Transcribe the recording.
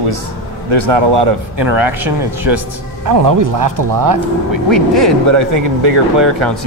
There's not a lot of interaction. It's just... I don't know, we laughed a lot. We did, but I think in bigger player counts,